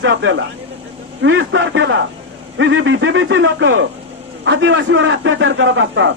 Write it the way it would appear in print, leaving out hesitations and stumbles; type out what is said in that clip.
आपल्याला 20 तारखेला ही जी बीजेपीची लोक आदिवासीवर अत्याचार करत असतात.